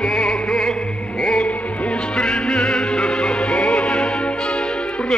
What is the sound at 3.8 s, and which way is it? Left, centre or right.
Music, centre.